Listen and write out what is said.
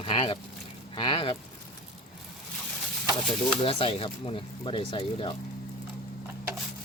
หาครับ หาครับ วัสดุเหลือใส่ครับหมู่นี้บ่ได้ใส่อยู่แล้ว